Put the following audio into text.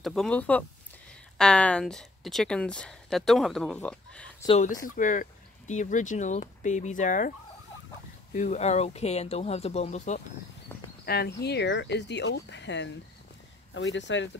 The bumblefoot and the chickens that don't have the bumblefoot. So this is where the original babies are, who are okay and don't have the bumblefoot. And here is the old pen. And we decided to